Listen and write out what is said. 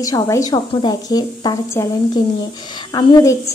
সবাই স্বপ্ন দেখে তার চ্যানেলকে নিয়ে। আমিও দেখছি।